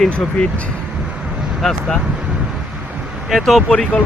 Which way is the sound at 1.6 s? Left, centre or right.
Centre.